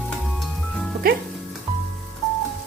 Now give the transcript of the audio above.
Okay.